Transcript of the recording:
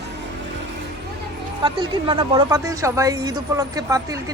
পাতিল কিনবা না, বড় পাতিল, সবাই ঈদ উপলক্ষে পাতিল।